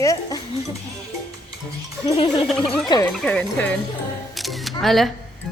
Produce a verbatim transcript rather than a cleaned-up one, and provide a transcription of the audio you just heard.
เขินเขินเขิน เอาเลย